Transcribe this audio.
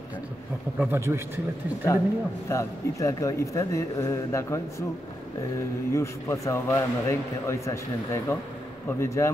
Poprowadziłeś tyle milionów. Tak, i wtedy na końcu już pocałowałem rękę Ojca Świętego, powiedziałem.